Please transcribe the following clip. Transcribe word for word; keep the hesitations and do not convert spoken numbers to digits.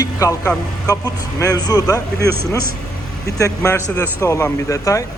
İlk kalkan kaput mevzu da biliyorsunuz bir tek Mercedes'te olan bir detay.